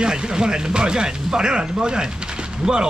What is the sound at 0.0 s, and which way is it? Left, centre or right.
Speech, right.